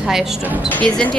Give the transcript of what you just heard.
Thai stimmt. Wir sind